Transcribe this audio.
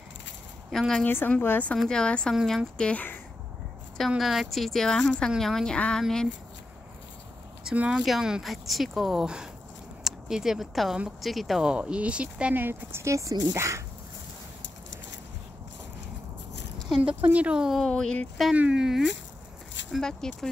영광의 성부와 성자와 성령께 전과 같이 이제와 항상 영원히 아멘. 주모경 바치고 이제부터 묵주기도 20단을 바치겠습니다. 핸드폰으로 일단 한 바퀴.